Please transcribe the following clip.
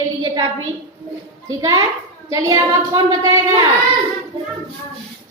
लीजिए टॉफी, ठीक है। चलिए अब आप कौन बताएगा?